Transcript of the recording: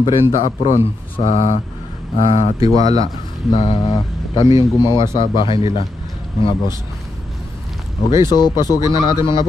Brenda Apron sa tiwala na kami yung gumawa sa bahay nila, mga boss. Okay, so pasukin na natin, mga boss.